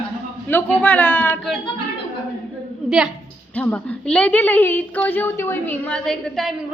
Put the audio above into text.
नको मला द्या, थांबा. लय दिलं हे, इतकं जेवते वय मी. माझा एकदा टायमिंग.